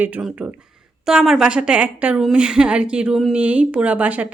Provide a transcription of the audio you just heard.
Bedroom tour. তো আমার বাসাটা একটা রুমে আর কি, রুম নিয়েই পুরা বাসাটা।